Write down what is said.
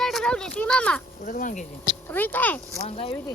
लावली ती मामा. कुठं वांग्याची? बाई काय? वांगा आहे ते.